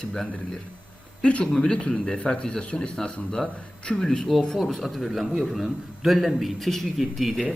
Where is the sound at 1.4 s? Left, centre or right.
Centre.